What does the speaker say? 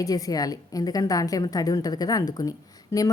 చేసేయాలి, ఎందుకంటే దాంట్లో ఏమో తడి ఉంటుంది కదా, అందుకుని.